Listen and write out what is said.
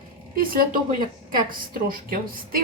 Після того, як кекс трошки остив,